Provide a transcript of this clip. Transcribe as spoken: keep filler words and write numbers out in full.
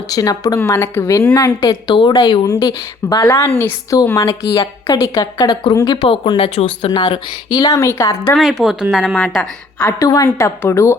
వచ్చినప్పుడు మనకి వెన్నంటే తోడై ఉండి బలాన్ని ఇస్తూ మనకి ఎక్కడికక్కడ కృంగిపోకుండా చూస్తున్నారు. ఇలా మీకు అర్థమైపోతుందన్నమాట. అటువంటప్పుడు.